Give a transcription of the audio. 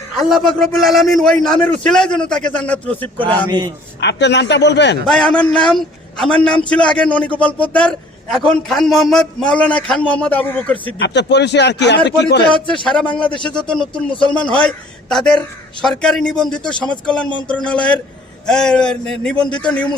আল্লাহ পাক রব্বুল আলামিন ওই নামের উসিলায় যেন তাকে জান্নাত নসিব করে। আমিন। আপনার নামটা বলবেন? ভাই, আমার নাম ছিল আগে ননীগোপাল পোদ্দার, এখন খান মোহাম্মদ মাওলানা খান মোহাম্মদ আবু বকর সিদ্দিক। আপনার পরিচয় আর কি? আপনি কি আমার পরিচয় করেন? হচ্ছে সারা বাংলাদেশে যত নতুন মুসলমান হয় তাদের সরকারি নিবন্ধিত সমাজ কল্যাণ মন্ত্রণালয়ের নিবন্ধিত নিউ।